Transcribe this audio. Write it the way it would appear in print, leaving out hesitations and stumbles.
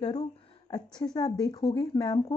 करो, अच्छे से आप देखोगे मैम को।